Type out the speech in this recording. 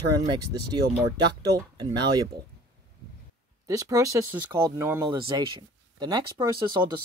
Turn makes the steel more ductile and malleable. This process is called normalization. The next process I'll discuss.